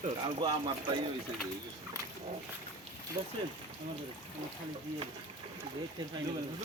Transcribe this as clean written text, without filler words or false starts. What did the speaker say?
কালকে আমার তাই হয়েছে। বসেন আমার ধরে আমি খালি দিয়ে দেখতে পাই না।